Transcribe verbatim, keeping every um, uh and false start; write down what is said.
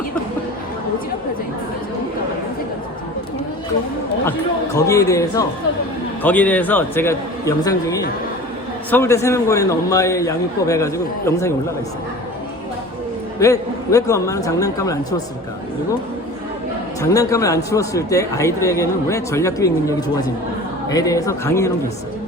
이게 어지럽혀져 있는 게 좋은가 봐 이런 생각이 좀 들거든요. 아, 거기에 대해서 거기에 대해서 제가 영상 중에 서울대 세명고에는 엄마의 양육법 해가지고 영상이 올라가 있어요. 왜, 왜 그 엄마는 장난감을 안 치웠을까? 그리고 장난감을 안 치웠을 때 아이들에게는 왜 전략교육 능력이 좋아지는가에 대해서 강의해 놓은 게 있어요.